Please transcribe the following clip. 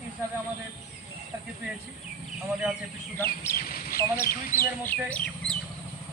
হিসাবে আমাদের স্যারকে পেয়েছি, আমাদের আছে বিশুদা। আমাদের দুই টিমের মধ্যে।